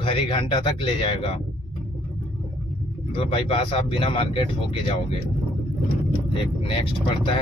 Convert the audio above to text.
घड़ी घंटा तक ले जाएगा, मतलब बाईपास आप बिना मार्केट होके जाओगे। एक नेक्स्ट पड़ता है।